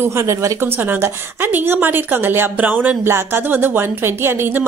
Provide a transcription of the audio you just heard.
200 வரைக்கும் சொன்னாங்க. அண்ட் இங்கே மாட்டிருக்காங்க இல்லையா brown and black, அது வந்து 120. அண்ட் இந்த